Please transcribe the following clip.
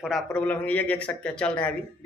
थोड़ा प्रॉब्लम है, ये देख सकते हैं चल रहा है अभी।